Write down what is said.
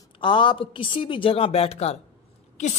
आप किसी भी जगह बैठकर किसी।